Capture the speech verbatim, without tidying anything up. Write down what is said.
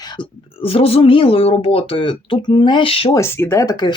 Зрозумілою роботою. Тут не щось іде таке.